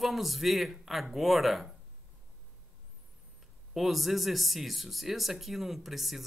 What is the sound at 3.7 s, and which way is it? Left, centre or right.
Speech, centre.